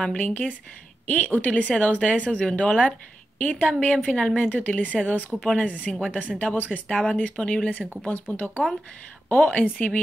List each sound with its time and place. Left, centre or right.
0.1 s a woman's voice: left
5.3 s speech: centre
5.6 s a woman's voice: left